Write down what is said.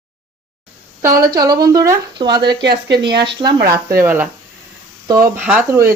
তাহলে চলো বন্ধুরা, তোমাদেরকে আজকে নিয়ে আসলাম রাত্রেবেলা। তো ভাত রয়েছে।